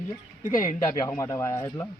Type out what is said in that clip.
કે ઈંડા પ્યાહો માટે વાયા એટલે.